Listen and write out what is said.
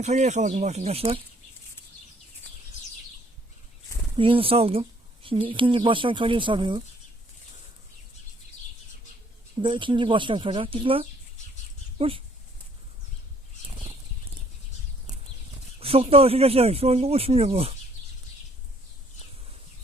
Karaya yakaladım arkadaşlar. Birini saldım. Şimdi ikinci başkan karayı salıyorum. Bu da ikinci başkan kara. Git lan. Uç. Şokta arkadaşlar. Şu anda uçmuyor bu.